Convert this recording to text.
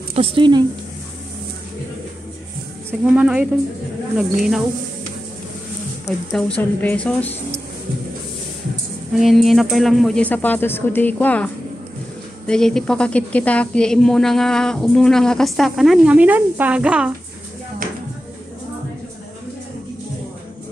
Kastoy na. Sagmamano ito. Nagngina oh. 5,000 pesos. Nangin-ngina pa lang mo di sapatos ko di ko ah. Dahil ti pakakit kita di umuna nga kasta kanan ngaminan paga.